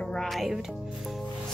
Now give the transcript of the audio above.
Arrived.